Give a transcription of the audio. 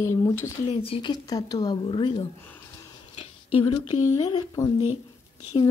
El mucho silencio y que está todo aburrido. Y Brooklyn le responde diciendo.